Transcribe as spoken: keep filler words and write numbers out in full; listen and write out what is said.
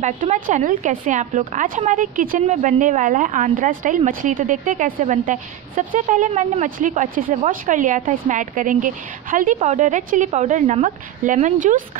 Back to my channel. कैसे हैं आप लोग? आज हमारे किचन में बनने वाला है आंध्रा स्टाइल मछली। तो देखते हैं कैसे बनता है। सबसे पहले मैंने मछली को अच्छे से वॉश कर लिया था। इसमें ऐड करेंगे हल्दी powder, red chilli powder, नमक, लेमन जूस।